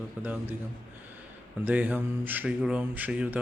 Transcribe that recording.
പദാന്തികം. വന്ദേഹം ശ്രീഗുരും ശ്രീയുത.